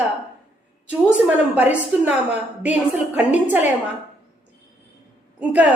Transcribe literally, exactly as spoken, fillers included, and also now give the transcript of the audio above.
చూసి మనం భరిస్తున్నామా? దీన్ని అసలు ఖండించలేమా? ఇంకా?